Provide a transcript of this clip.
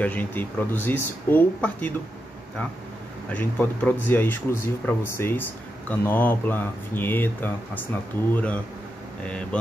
A gente produzisse, ou partido, tá? A gente pode produzir aí exclusivo para vocês, canopla, vinheta, assinatura,